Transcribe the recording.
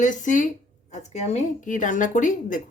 এসেছি। আজকে আমি কি রান্না করি দেখুন।